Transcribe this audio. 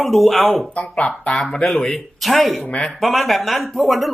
ต้องดูเอา ต้องปรับตามวันเดอร์หลุย ใช่ ถูกไหม ประมาณแบบนั้นเพราะวันเดอร์